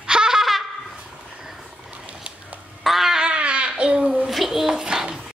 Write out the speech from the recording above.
Ah, eu vi.